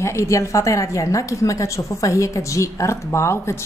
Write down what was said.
النهائي ديال الفطيره ديالنا كيف ما كتشوفوا فهي كتجي رطبه وكتجي.